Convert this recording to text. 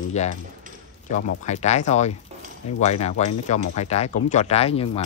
Vàng cho một hai trái thôi. Cái quay nè, quay nó cho một hai trái, cũng cho trái nhưng mà.